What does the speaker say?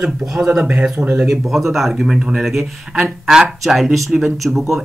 जब बहुत ज़्यादा बहस होने लगे, बहुत ज़्यादा आर्ग्यूमेंट होने लगे, and act childishly when Chubukov।